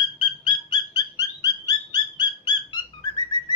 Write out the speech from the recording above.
(no speech)